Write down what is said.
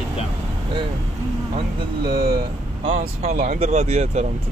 قدام. إيه عند ال سبحان الله، عند الرادياتر.